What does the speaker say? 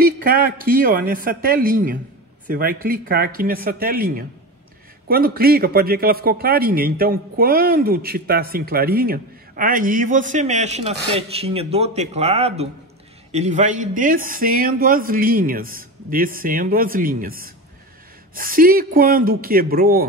Clicar aqui, ó, nessa telinha. Você vai clicar aqui nessa telinha. Quando clica, pode ver que ela ficou clarinha. Então, quando tá assim clarinha, aí você mexe na setinha do teclado, ele vai ir descendo as linhas, descendo as linhas. Se quando quebrou,